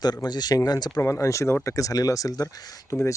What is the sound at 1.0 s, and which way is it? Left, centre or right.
Speech, left.